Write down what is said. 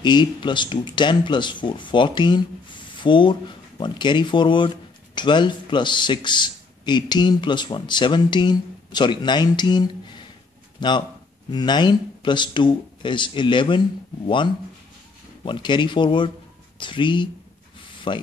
8 plus 2 10 plus 4 14, 4, 1 carry forward, 12 plus 6 18 plus 1 17, sorry 19. Now 9 plus 2 is 11, 1, 1 carry forward, 3, 5.